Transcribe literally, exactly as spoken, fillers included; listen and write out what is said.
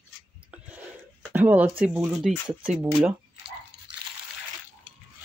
Рвала цибулю, дивіться, цибуля.